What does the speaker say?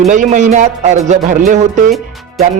जुलै महिन्यात अर्ज भरले होते त्यांना.